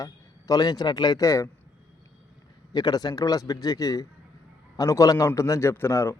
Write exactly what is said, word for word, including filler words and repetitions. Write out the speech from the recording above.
తొలగించినట్లయితే ఇక్కడ శంకరవిలాస్ బ్రిడ్జికి అనుకూలంగా ఉంటుందని చెప్తున్నారు.